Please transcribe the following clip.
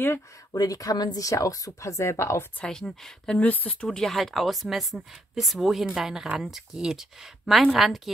Oder die kann man sich ja auch super selber aufzeichnen. Dann müsstest du dir halt ausmessen, bis wohin dein Rand geht. Mein Rand geht